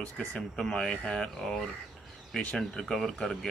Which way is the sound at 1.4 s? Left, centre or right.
Centre.